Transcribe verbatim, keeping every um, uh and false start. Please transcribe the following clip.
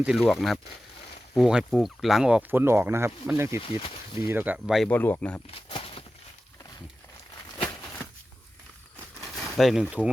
สิลวกนะครับ ปลูกให้ปลูกหลังออกฝนออกนะครับ มันยังติดติดดีแล้วก็ใบบ่ลวกนะครับ ได้หนึ่งถุง